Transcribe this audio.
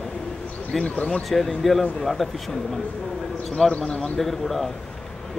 దీన్ని ప్రమోట్ చేయాలి. ఇండియాలో lot of fish ఉంది మనకి. సుమారు మన దగ్గర కూడా.